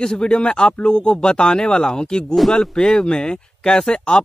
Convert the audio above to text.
इस वीडियो में आप लोगों को बताने वाला हूं कि गूगल पे में कैसे आप